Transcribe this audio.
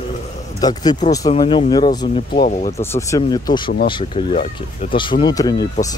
Так ты просто на нем ни разу не плавал. Это совсем не то, что наши каяки. Это ж внутренний.